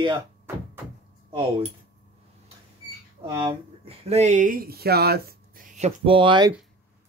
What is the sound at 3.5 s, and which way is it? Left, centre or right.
Speech, right.